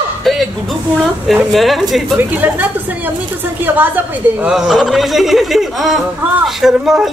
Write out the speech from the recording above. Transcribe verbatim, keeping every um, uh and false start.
ए गुड्डू कौन? ए मैं जी। मिकी लगना तुसें अम्मी तुसें की आवाज़ अपनी देनी। अम्मी नहीं है जी। हां। शर्मा।